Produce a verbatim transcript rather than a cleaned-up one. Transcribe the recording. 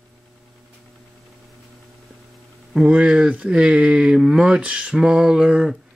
with a much smaller.